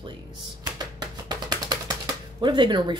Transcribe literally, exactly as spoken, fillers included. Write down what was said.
Please. What have they been